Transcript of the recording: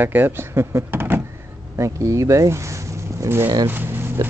Backups. Thank you, eBay. And then the